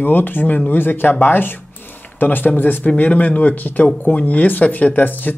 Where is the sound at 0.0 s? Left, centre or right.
Left.